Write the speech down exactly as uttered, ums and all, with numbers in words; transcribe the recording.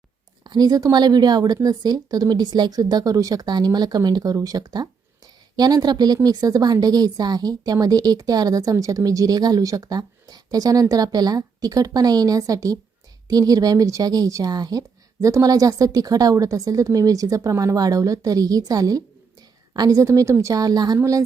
आणि जर तुम्हाला व्हिडिओ आवडत नसेल तर तुम्ही डिसलाईकसुद्धा करू शकता आणि मला कमेंट करू शकता. यानंतर आपल्याला एक मिक्सरचं भांडं घ्यायचं आहे. त्यामध्ये एक ते अर्धा चमचा तुम्ही जिरे घालू शकता. त्याच्यानंतर आपल्याला तिखटपणा येण्यासाठी तीन हिरव्या मिरच्या घ्यायच्या आहेत. जर तुम्हाला जास्त तिखट आवडत असेल तर तुम्ही मिरचीचं प्रमाण वाढवलं तरीही चालेल. आणि जर तुम्ही तुमच्या लहान मुलांसाठी